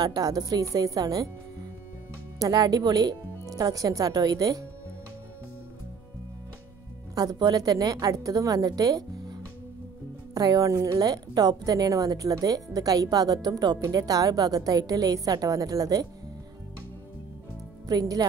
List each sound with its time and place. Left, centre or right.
0.0 s a woman's voice: right
2.3 s a woman's voice: right
7.2 s a woman's voice: right
13.7 s a woman's voice: right
17.8 s a woman's voice: right